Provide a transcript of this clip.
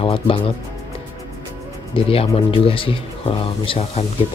Banget. Jadi aman juga sih kalau misalkan kita.